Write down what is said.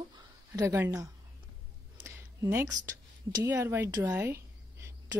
रगड़ना। Next DRY dry.